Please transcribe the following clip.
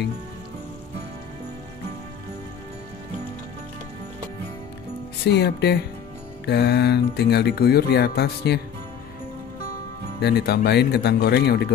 Siap deh. Dan tinggal diguyur di atasnya. Dan ditambahin kentang goreng yang udah.